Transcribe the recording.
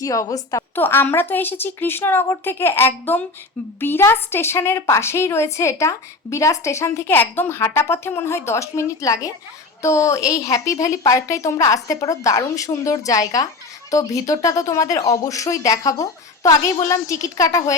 কি অবস্থা। তো আমরা তো এসেছি কৃষ্ণনগর থেকে, একদম বিরা স্টেশনের পাশেই রয়েছে এটা। বিরা স্টেশন থেকে একদম হাঁটা পথে মনে হয় 10 মিনিট লাগে। তো এই হ্যাপি ভ্যালি পার্কটাই তোমরা আসতে পারো, দারুণ সুন্দর জায়গা। তো ভিতরটা তো তোমাদের অবশ্যই দেখাবো। তো আগেই বললাম টিকিট কাটা হয়ে।